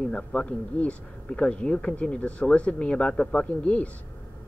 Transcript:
The fucking geese because you've continued to solicit me about the fucking geese.